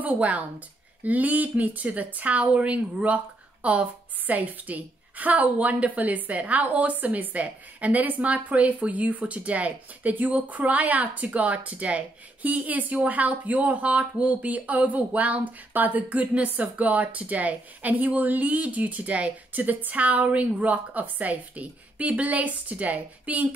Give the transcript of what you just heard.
Overwhelmed, lead me to the towering rock of safety. How wonderful is that? How awesome is that? And that is my prayer for you for today, that you will cry out to God today. He is your help. Your heart will be overwhelmed by the goodness of God today, and He will lead you today to the towering rock of safety. Be blessed today. Be